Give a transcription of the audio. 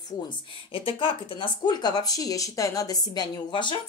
Фонс. Это как это? Насколько вообще, я считаю, надо себя не уважать?